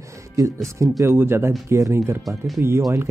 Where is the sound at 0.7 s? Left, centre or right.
Right.